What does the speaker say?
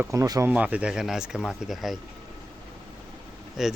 কোনো সময় মাফি দেখে না, আজকে মাফি দেখাই। এই।